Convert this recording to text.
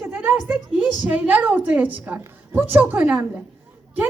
Edersek iyi şeyler ortaya çıkar. Bu çok önemli.